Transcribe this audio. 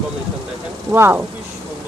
Combination দেখেন। Wow. খুবই সুন্দর।